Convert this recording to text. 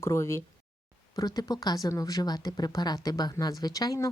Крові. Протипоказано вживати препарати багна звичайного.